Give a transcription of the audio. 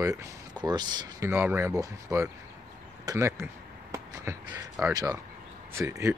Of course, you know I ramble, but connecting. All right, y'all. See, here.